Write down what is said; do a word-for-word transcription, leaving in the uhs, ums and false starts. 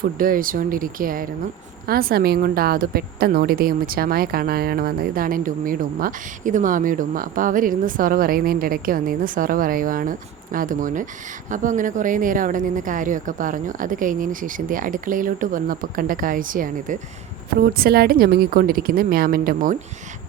Food കഴിച്ചുകൊണ്ടിരിക്കുകയായിരുന്നു. ആ സമയം കൊണ്ട് അത് പെട്ടെന്ന് ഓടി ദേ ഉമ്മിച്ചാമായ കാണാനാണ് വന്നത്. ഇതാണ് എന്റെ ഉമ്മയുടെ ഉമ്മ, ഇത് മാമിയുടെ ഉമ്മ. അപ്പോൾ അവരിരുന്ന് സൊറ പറയുന്നതിന്റെ ഇടയ്ക്ക് വന്നിരുന്ന് സൊറ പറയുവാണ് ആദുമോന്. അപ്പോൾ അങ്ങനെ കുറേ നേരം അവിടെ നിന്ന് കാര്യമൊക്കെ പറഞ്ഞു. അത് കഴിഞ്ഞതിന് ശേഷം ദേ അടുക്കളയിലോട്ട് വന്നപ്പോൾ കണ്ട കാഴ്ചയാണിത്. ഫ്രൂട്ട് സലാഡ് ഞമുങ്ങിക്കൊണ്ടിരിക്കുന്ന മ്യാമന്റെ മോൻ.